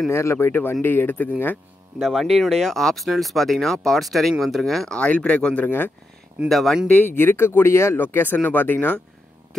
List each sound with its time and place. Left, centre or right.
0.1 s speech: left
2.0 s speech: centre
4.9 s speech: left
6.5 s speech: centre
6.9 s speech: left
8.0 s speech: left